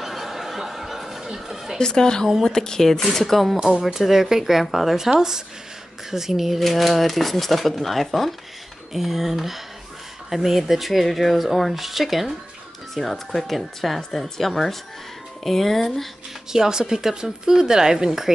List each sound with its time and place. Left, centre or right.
0.0 s a sound: centre
1.8 s speech: centre
3.5 s speech: centre
3.8 s speech: centre
16.5 s speech: centre